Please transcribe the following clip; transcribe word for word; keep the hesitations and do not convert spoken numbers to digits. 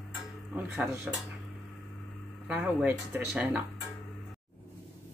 ونخرجو، راه واجد عشانا.